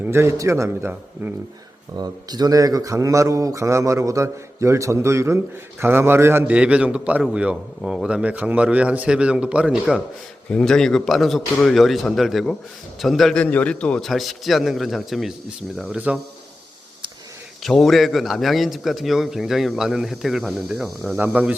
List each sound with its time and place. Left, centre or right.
0.0 s a man's voice: right
2.0 s a man's voice: right
6.5 s a man's voice: centre
10.5 s a man's voice: centre
13.3 s a man's voice: centre
14.0 s a man's voice: centre
17.6 s a man's voice: centre
21.2 s a man's voice: centre